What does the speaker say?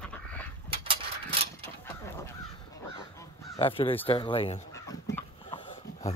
After they start laying, I